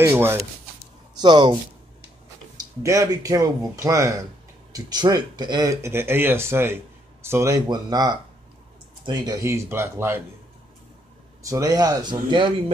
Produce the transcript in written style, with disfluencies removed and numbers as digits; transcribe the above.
Anyway, so Gambi came up with a plan to trick the ASA so they would not think that he's Black Lightning. So Gambi